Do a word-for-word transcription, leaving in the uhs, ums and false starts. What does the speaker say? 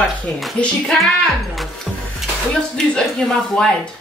I can't. Yes, you can. All you have to do is open your mouth wide.